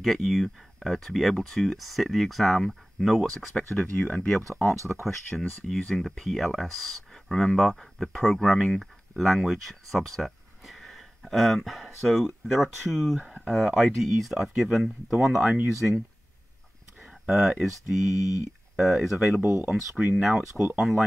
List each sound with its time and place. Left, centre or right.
0.0 s speech: centre
4.0 s speech: left
4.6 s speech: left
5.3 s speech: centre
5.8 s speech: centre
6.0 s speech: centre
17.0 s speech: centre
18.1 s speech: left
18.8 s speech: centre
19.4 s speech: left
19.7 s speech: centre